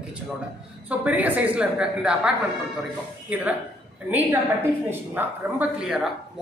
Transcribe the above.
கிச்சனோட. So பெரிய சைஸில் இருக்க இந்த அப்பார்ட்மெண்ட் பொறுத்த வரைக்கும் இதில் நீட்டாக பட்டி ஃபினிஷிங்லாம் ரொம்ப கிளியராக.